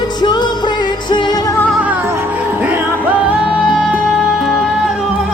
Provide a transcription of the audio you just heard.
Причин я.